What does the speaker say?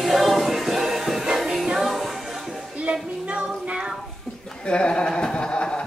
Let me know. Let me know now.